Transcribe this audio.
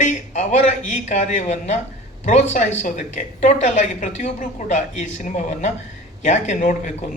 ಅವರ ಈ ಕಾರ್ಯವನ್ನು ಪ್ರೋತ್ಸಾಹಿಸೋದಕ್ಕೆ ಟೋಟಲ್ ಆಗಿ ಪ್ರತಿಯೊಬ್ಬರು ಕೂಡ ಈ ಸಿನಿಮಾವನ್ನು ಯಾಕೆ ನೋಡಬೇಕು?